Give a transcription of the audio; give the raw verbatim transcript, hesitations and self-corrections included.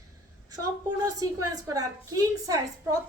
সম্পূর্ণ সিকোয়েন্স করা আর king size.